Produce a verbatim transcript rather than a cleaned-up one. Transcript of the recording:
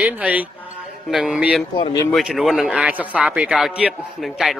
ហើយនឹងមានព័ត៌មានមួយចំនួននឹងអាចសិក្សាពេលក្រោយទៀតនឹងចែក។